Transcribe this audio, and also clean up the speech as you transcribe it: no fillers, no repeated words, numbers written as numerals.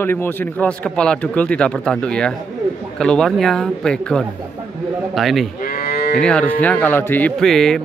Limosin cross kepala dugul tidak bertanduk ya. Keluarnya pegon. Nah ini harusnya kalau di IB.